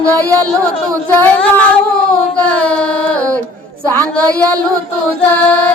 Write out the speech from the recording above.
येलू तुझं नाव ग, सांग येलू तुझं.